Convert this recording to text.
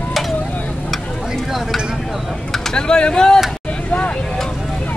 चल भाई अहमद।